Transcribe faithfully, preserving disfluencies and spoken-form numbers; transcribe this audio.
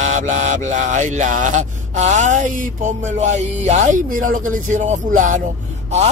Bla, bla, ay, la, ay, pónmelo ahí, ay, mira lo que le hicieron a fulano.